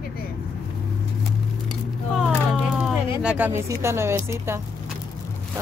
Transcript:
Ay, la camisita nuevecita.